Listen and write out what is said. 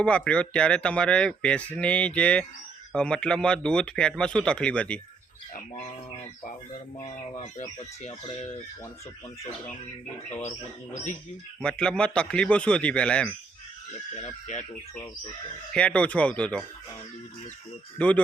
વાપર્યો ત્યારે તમારે ભેંસની જે મતલબમાં દૂધ ફેટમાં શું તકલીફ હતી? આમાં પાવડરમાં વાપર્યા પછી આપણે 500 500 ગ્રામ દૂધ સવાર સાંજનું વધી ગયું. મતલબમાં તકલીફો શું હતી પહેલાં એમ? એટલે પહેલાં ફેટ ઓછો આવતો હતો. ફેટ ઓછો આવતો હતો. દૂધ ઓછું હતું. દૂધ.